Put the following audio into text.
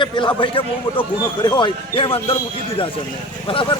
પેલા ભાઈ કે બહુ મોટો ગુનો કર્યો હોય એમ અંદર મૂકી દીધા છે અમને, બરાબર.